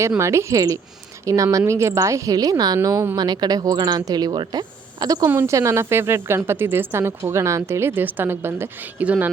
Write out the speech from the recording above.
ಮಾಡಿ ಹೇಳಿ. ಇನ್ನು ಮನ್ವಿಗೆ ಬಾಯ್ ಹೇಳಿ ನಾನು ಮನೆ ಕಡೆ ಹೋಗೋಣ ಅಂತೇಳಿ ಹೊರಟೆ. ಅದಕ್ಕೂ ಮುಂಚೆ ನನ್ನ ಫೇವ್ರೆಟ್ ಗಣಪತಿ ದೇವಸ್ಥಾನಕ್ಕೆ ಹೋಗೋಣ ಅಂತೇಳಿ ದೇವಸ್ಥಾನಕ್ಕೆ ಬಂದೆ. ಇದು ನನ್ನ.